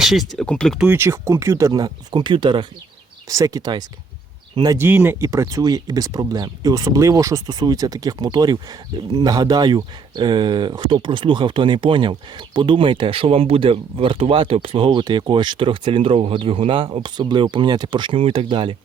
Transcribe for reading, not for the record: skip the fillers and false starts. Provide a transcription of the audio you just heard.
Більшість комплектуючих в комп'ютерах все китайське. Надійне і працює, і без проблем. І особливо, що стосується таких моторів, нагадаю, хто прослухав, хто не поняв, подумайте, що вам буде вартувати обслуговувати якогось чотирьохциліндрового двигуна, особливо поміняти поршневу і так далі.